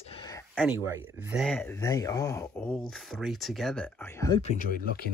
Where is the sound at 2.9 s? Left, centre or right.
Centre.